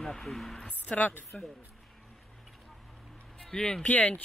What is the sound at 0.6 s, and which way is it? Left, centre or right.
Speech, left.